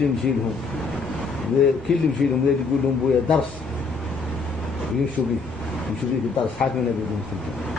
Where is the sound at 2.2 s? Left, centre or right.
Centre.